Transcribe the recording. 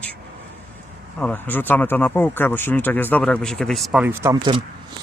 Ale rzucamy to na półkę, bo silniczek jest dobry, jakby się kiedyś spalił w tamtym.